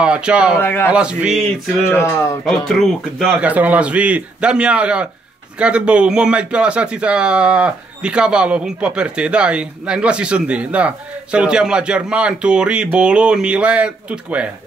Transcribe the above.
Ciao, ciao ragazzi. Alla Svizzera, ciao, al trucco, dai, che stanno alla Svizzera. Dammi mo metti la salsiccia di cavallo un po' per te, dai, dai, la si sente, dai. Salutiamo la Germania, Torino, Bologna, Milano, tutto qua.